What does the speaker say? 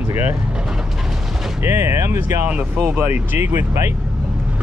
Ago. Yeah, I'm just going the full bloody jig with bait.